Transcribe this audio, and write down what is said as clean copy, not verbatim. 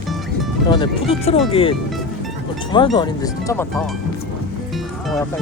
야, 근데 푸드트럭이 뭐 주말도 아닌데 진짜 많다. 약간.